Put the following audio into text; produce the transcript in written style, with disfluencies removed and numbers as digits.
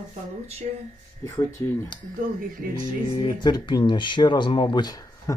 Благополучия, І хотіння. Долгих лет І жизни. терпіння ще раз, мабуть.